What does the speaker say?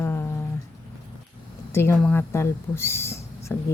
Ito yung mga talbos sa.